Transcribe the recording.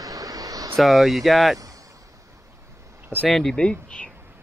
So you got a sandy beach.